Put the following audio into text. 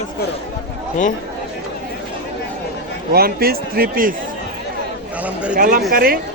One piece, three piece, Kalamkari.